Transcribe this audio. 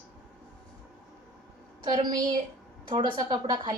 तर मी थोडासा कपडा खाली.